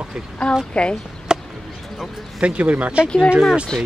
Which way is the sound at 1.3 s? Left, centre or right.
Centre.